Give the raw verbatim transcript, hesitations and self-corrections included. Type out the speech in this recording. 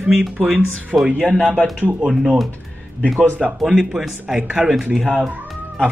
Me points for year number two or not, because the only points I currently have are